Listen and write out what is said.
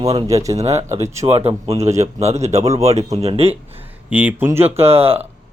భీమవరం జిల్లా చెందిన రిచ్ వాటం పుంజుగా చెప్తున్నారు. ఇది డబుల్ బాడీ పుంజు అండి. ఈ పుంజు యొక్క